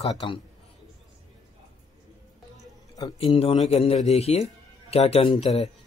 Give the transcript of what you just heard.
दिखाता हूँ। अब इन दोनों के अंदर देखिए क्या क्या अंतर है।